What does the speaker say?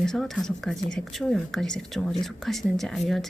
그래서 5가지 색종, 10가지 색종 어디 속하시는지 알려드릴게요.